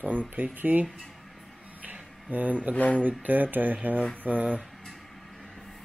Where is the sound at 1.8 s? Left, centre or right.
Right.